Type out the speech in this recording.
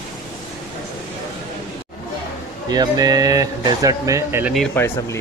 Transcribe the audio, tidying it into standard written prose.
ये हमने डेजर्ट में एलनीर पायसम लिया।